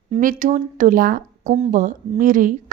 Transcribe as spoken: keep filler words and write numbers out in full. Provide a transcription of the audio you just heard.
मिथुन, तुला, कुंभ, मिरी.